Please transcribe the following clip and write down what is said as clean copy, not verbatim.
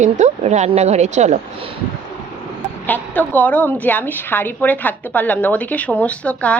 কিন্তু রান্নাঘরে। চলো, এত গরম যে আমি শাড়ি পরে থাকতে পারলাম না, ওদিকে সমস্ত কাজ।